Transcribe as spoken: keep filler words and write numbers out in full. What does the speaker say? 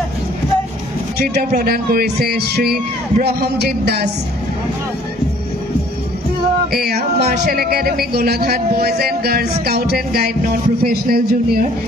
নেতৃত্ব প্ৰদান কৰিছে শ্ৰী ব্ৰহ্মজিৎ দাস। এয়া Marshal Academy Golaghat Boys and Girls Scout and Guide Non Professional Junior.